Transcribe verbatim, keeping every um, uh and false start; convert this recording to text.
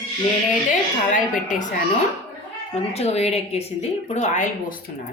నేనైతే కళాయి పెట్టేశాను, మంచిగా వేడెక్కేసింది. ఇప్పుడు ఆయిల్ పోస్తున్నాను.